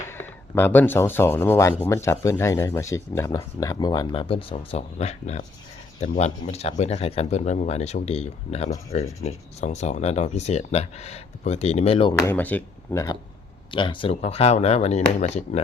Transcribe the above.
มาเบิ้ล22นะเมื่อวานผมมันจับเบิ้ลให้นะสมาชิกนะครับเนาะนะครับเมื่อวานมาเบิ้ล22นะครับแต่เมื่อวานผมไม่ได้จับเบิ้ลถ้าใครการเบิ้ลไว้เมื่อวานในโชคดีอยู่นะครับเนาะเออนี่22นะดอพิเศษนะปกตินี่ไม่ลงนะสมาชิกนะครับ สรุปคร่าวๆนะวันนี้นะสมาชิกนะ